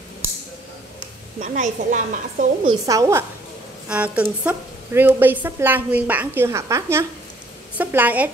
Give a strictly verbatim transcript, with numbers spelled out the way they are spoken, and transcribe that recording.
Mã này sẽ là mã số mười sáu ạ. À. À, cần sub Ryobi Supply nguyên bản chưa hạ pát nhá. Supply.